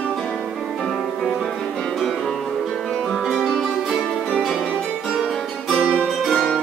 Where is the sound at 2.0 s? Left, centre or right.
Centre.